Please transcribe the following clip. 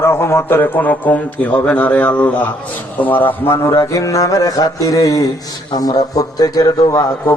রহমতের কোনো কমতি হবে না রে আল্লাহ। তোমার রহমানুর রাহিম নামের খাতিরে আমরা প্রত্যেকের দোয়া।